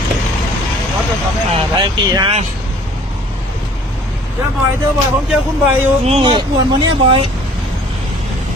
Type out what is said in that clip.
ขอตรวจสอบให้ ไปกี่นะ เจอบ่อยเจอบ่อยผมเจอคุณบ่อยอยู่มาป่วนมาเนี่ยบ่อย